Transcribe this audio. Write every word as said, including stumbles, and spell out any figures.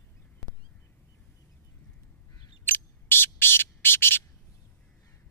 (no speech)